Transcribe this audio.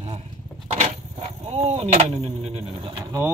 Oh, ni, ni, ni.